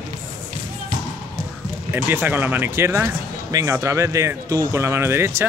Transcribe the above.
Empieza con la mano izquierda. Venga, otra vez tú con la mano derecha.